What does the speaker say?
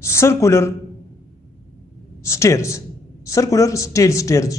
Circular stairs, circular steel stairs.